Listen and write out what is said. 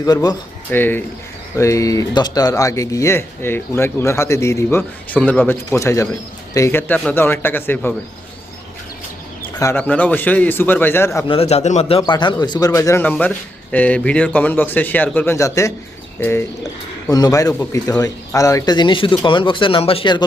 করব, এই ওই 10টার আগে গিয়ে উনার হাতে দিয়ে দিব, সুন্দরভাবে পৌঁছায় যাবে। তো এই ক্ষেত্রে আপনাদের অনেক টাকা সেভ হবে। আর আপনারা অবশ্যই সুপারভাইজার, আপনারা যাদের মাধ্যমে পাঠান ওই সুপারভাইজারের নাম্বার ভিডিওর কমেন্ট বক্সে শেয়ার করবেন, যাতে অন্য ভাইয়ের উপকৃত হয়। আর আরেকটা জিনিস, শুধু কমেন্ট বক্সের নাম্বার শেয়ার।